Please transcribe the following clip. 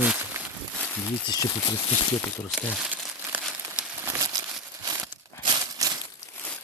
Дивіться, що попри сніжки тут росте.